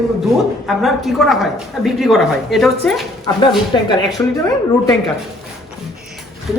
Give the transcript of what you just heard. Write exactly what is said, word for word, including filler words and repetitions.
দুধ আপনার কি করা হয়, বিক্রি করা হয়। এটা হচ্ছে আপনার রুট ট্যাঙ্কার, একশো লিটারের রুট ট্যাঙ্কার।